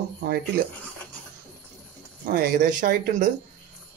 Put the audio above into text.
ആയിട്ടില്ല. ആ, ഏകദേശം ആയിട്ടുണ്ട്.